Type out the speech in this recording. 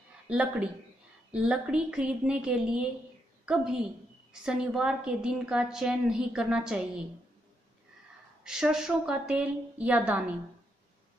लकड़ी, लकड़ी खरीदने के लिए कभी शनिवार के दिन का चयन नहीं करना चाहिए। सरसों का तेल या दाने।